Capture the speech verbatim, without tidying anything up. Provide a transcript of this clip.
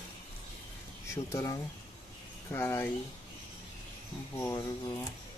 সুতরাং কাই বর্গ।